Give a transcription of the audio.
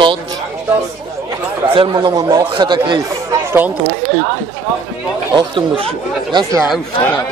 Sollen wir nochmal machen, den Griff? Stand auf, bitte. Achtung, es läuft.